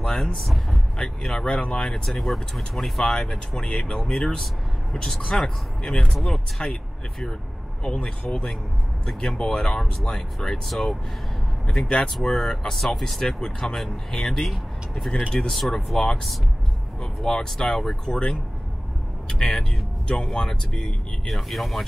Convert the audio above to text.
Lens, I read online it's anywhere between 25 and 28 millimeters, which is kind of, I mean, it's a little tight if you're only holding the gimbal at arm's length, right? So I think that's where a selfie stick would come in handy if you're going to do this sort of vlog style recording, and you don't want it to be, you don't want